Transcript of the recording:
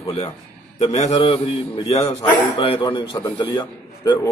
खोह्लेआ। ते में sir free media सारे भ्राएं थुआढ़े सद्दन चली गेआ ते।